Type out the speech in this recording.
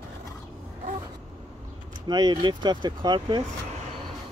Now you lift off the carpet.